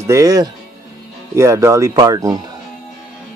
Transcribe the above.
There, yeah, Dolly Parton.